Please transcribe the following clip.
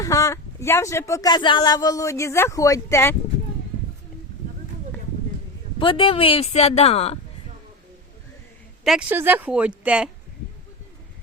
Ага, я вже показала Володі, заходьте. Подивився, да. Так що заходьте.